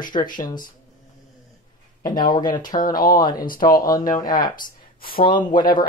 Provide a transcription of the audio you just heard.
Restrictions. And now we're going to turn on install unknown apps from whatever